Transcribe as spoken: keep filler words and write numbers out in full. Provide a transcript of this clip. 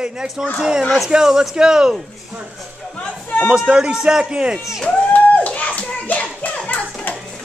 Next one's in. Let's go, let's go. Almost thirty seconds. Woo! Yes, sir. Get it, get it. That was good.